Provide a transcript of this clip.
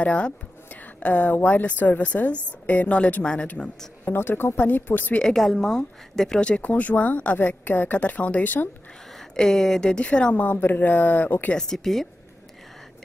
Arabe, Wireless Services et Knowledge Management. Notre compagnie poursuit également des projets conjoints avec Qatar Foundation et des différents membres au QSTP.